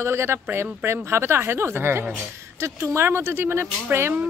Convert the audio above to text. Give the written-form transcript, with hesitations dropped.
লগে লগে এটা প্ৰেম ভাৱ এটা আহে ন, যেনেকে। তো তোমাৰ মতেদি মানে প্ৰেম।